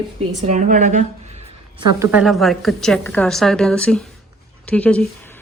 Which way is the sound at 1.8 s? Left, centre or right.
Centre.